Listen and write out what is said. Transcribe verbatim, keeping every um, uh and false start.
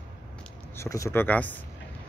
ছোট ছোট গাছ।